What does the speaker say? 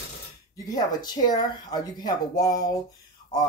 You can have a chair, or you can have a wall, or